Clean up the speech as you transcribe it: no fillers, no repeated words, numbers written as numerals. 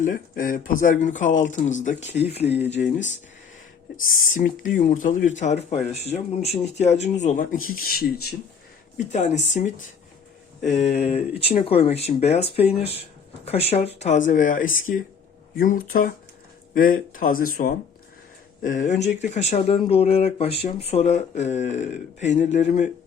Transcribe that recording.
Pazar günü kahvaltınızda keyifle yiyeceğiniz simitli yumurtalı bir tarif paylaşacağım. Bunun için ihtiyacınız olan iki kişi için bir tane simit, içine koymak için beyaz peynir, kaşar taze veya eski, yumurta ve taze soğan. Öncelikle kaşarlarımı doğrayarak başlayacağım. Sonra peynirlerimi